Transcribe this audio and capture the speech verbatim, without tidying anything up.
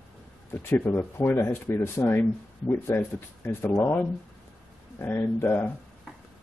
The tip of the pointer has to be the same width as the, as the line, and uh,